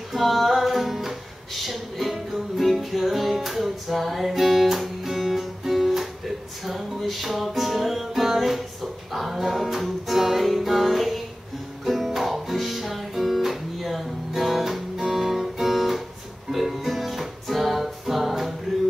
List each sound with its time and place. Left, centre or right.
0.1 s music: centre